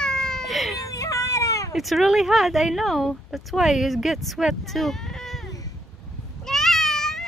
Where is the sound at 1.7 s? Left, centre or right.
Centre.